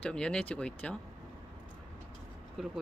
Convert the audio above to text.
좀 연해지고 있죠. 그리고